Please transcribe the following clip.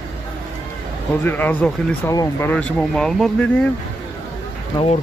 Ҳозир аз дохили салон барои шумо маълумот медиҳем. Навор.